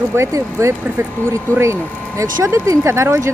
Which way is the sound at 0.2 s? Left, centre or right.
Right.